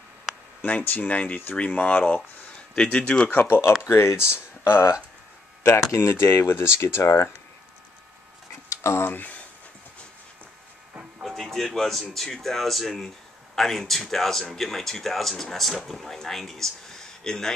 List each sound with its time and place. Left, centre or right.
0.6 s speech: left
2.7 s speech: left
3.4 s speech: left
3.8 s speech: left
5.6 s speech: left
6.1 s speech: left
8.6 s a sound: left
9.0 s speech: left
11.2 s speech: centre